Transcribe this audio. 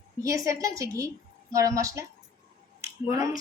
ঘিয়ে সেন্ট লাগছে, ঘি গরম মশলা। গরম।